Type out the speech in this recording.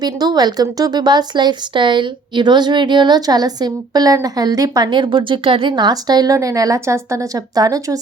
Bindu, welcome to Bibas lifestyle. ఈరోజు వీడియోలో చాలా simple and healthy paneer bhurji curry నా స్టైల్లో నేను ఎలా చేస్తానో చెప్తాను.